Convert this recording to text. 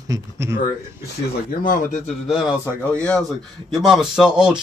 Or she was like, your mama did da da da. And I was like, oh yeah. I was like, your mama's so old.